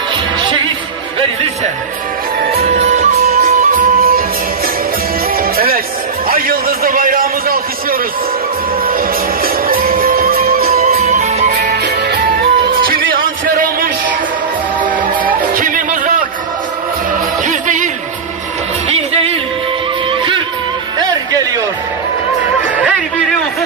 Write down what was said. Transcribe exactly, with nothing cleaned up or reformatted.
Şehit verilirse. Evet, ay yıldızlı bayrağımızı alkışlıyoruz. Kimi hançer olmuş, kimi mızrak, yüz değil, bin değil, kırk er geliyor. Her biri ufuk.